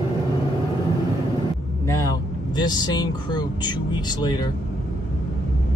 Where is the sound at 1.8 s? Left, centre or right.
Centre.